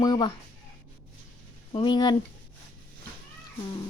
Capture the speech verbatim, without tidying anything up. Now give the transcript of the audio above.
มือบ่ บ่มีเงิน อืม